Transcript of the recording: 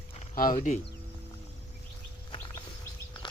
হ্যাঁ, ওইটাই।